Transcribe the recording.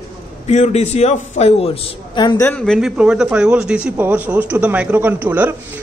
Pure DC of 5 volts. And then when we provide the 5 volts DC power source to the microcontroller,